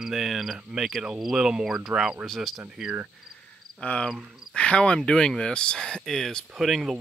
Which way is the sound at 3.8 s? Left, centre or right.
Left.